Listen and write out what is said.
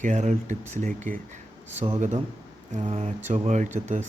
കേരൾ ടിപ്സിലേക്ക് സ്വാഗതം. ചൊവ്വാഴ്ചത്തെ.